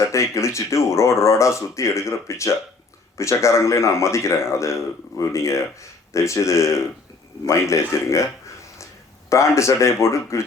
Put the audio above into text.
சட்டையை கிழிச்சிட்டு ரோடு ரோடாக சுற்றி எடுக்கிற பிச்சைக்காரங்களே நான் மதிக்கிறேன். அது நீங்கள் தயவுசெய்து மைண்டில் ஏற்றிருங்க. பேண்ட்டு சட்டையை போட்டு.